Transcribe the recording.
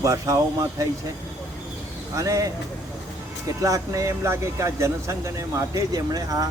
ભાષાઓમાં થઈ છે. અને કેટલાકને એમ લાગે કે આ જનસંઘને માટે જ એમણે આ.